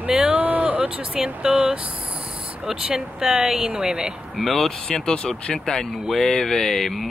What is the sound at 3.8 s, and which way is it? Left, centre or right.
Speech, right.